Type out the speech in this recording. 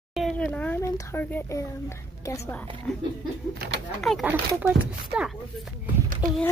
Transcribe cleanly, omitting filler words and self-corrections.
And I'm in Target, and guess what? I got a whole bunch of stuff. And